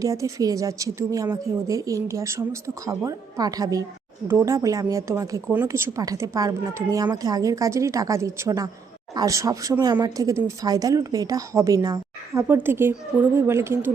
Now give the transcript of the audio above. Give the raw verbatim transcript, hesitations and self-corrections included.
ইন্ডিয়াতে ফিরে যাচ্ছে, তুমি আমাকে ওদের ইন্ডিয়ার সমস্ত খবর পাঠাবে। ডোডা বলে, আমি আর তোমাকে কোনো কিছু পাঠাতে পারবো না, তুমি আমাকে আগের কাজেরই টাকা দিচ্ছ না, আর সব সময় আমার থেকে তুমি ফায়দা লুটবে, এটা হবে না। অপরদিকে পূরবী বলে, কিন্তু।